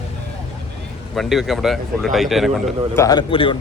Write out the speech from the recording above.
വണ്ടി വെക്കാൻ അവിടെ ഫുള്ള് ടൈറ്റ് അതിനെ കൊണ്ട് താലപ്പൊലി കൊണ്ട്.